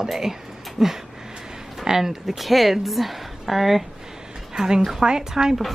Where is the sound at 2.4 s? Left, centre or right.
Centre.